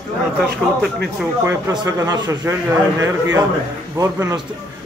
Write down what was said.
Jedna teška utakmica u kojoj je pre svega naša želja, energija, borbenost.